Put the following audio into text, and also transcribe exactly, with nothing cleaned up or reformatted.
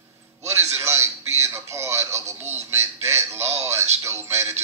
What is it like being a part of a movement that large, though, man? And